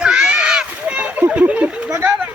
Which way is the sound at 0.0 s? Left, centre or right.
Centre.